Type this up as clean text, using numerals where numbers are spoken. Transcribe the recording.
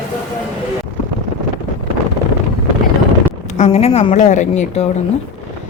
അങ്ങനെ നമ്മൾ ഇറങ്ങിട്ടോ അവിടെ നിന്ന്.